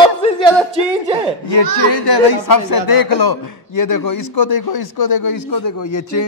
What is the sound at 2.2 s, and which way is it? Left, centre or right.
A man's voice, left.